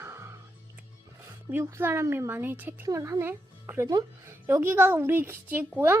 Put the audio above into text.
미국 사람이 많이 채팅을 하네. 그래도 여기가 우리 기지고요.